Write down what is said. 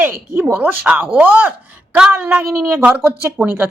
কি বড় সাহস, কাল নাগিনী নিয়ে ঘর করছে কণিকা।